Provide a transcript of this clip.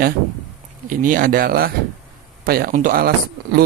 Ya, ini adalah apa ya, untuk alas.